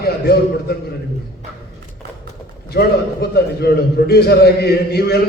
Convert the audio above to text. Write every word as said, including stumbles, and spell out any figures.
ಆ ದೇವ್ರು ಕೊಡ್ತಾನೆ ಗುರು ನಿಮಗೆ. ನಿಜವಾಗ್ಲು ಅದ್ಭುತ. ನಿಜವಾಗ್ಲು ಪ್ರೊಡ್ಯೂಸರ್ ಆಗಿ ನೀವೆಲ್ಲ.